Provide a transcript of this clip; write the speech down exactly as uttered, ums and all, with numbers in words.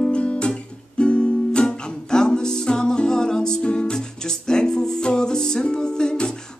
I'm boundless, I'm a heart on springs, just thankful for the simple things.